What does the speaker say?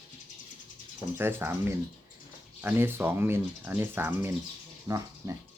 ผมใช้ 3 มิล อันนี้ 2 มิล อันนี้ 3 มิลเนาะเนี่ย